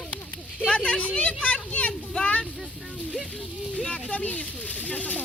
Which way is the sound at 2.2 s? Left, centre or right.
Left.